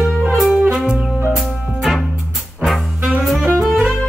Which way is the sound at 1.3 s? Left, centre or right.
Centre.